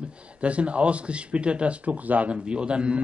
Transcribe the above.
Das ist ein ausgesplittertes Stück, sagen wir, oder ein